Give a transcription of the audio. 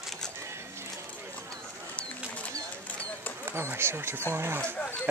Oh, my shorts are falling off.